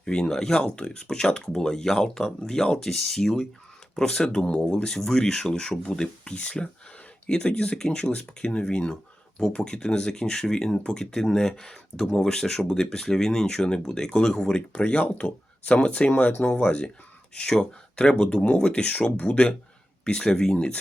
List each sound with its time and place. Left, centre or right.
0.0 s speech: centre
0.6 s speech: left
16.5 s speech: left